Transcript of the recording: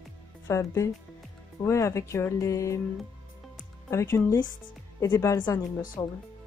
Enfin B. Ouais, avec une liste et des balzanes, il me semble.